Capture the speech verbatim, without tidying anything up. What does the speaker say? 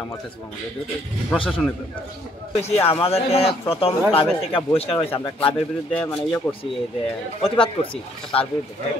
আমার কাছে আমাদের প্রশাসনের ব্যাপার। হয়েছি আমাদেরকে প্রথম ক্লাবের থেকে বহিষ্কার হয়েছে। আমরা ক্লাবের বিরুদ্ধে মানে ইয়ে করছি, এই যে প্রতিবাদ করছি তার বিরুদ্ধে।